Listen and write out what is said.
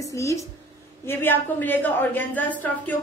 Sleeves, ये भी आपको मिलेगा ऑर्गेन्जा स्टफ के।